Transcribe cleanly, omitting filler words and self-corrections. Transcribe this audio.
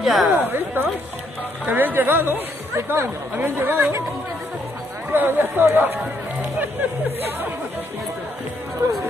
No, estas que habían llegado. ¿Qué tal? ¿Habían llegado? Claro, ya está, ya.